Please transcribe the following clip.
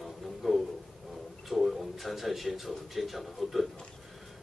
能够作为我们参赛选手坚强的后盾啊。